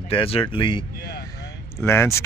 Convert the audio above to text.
Desertly landscape.